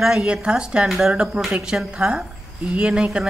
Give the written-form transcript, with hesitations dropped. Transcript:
ये था standard protection था, ये नहीं करना।